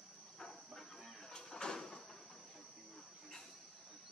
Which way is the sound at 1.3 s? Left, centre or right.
Centre.